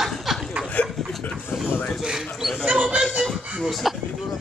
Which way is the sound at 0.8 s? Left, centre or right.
Left.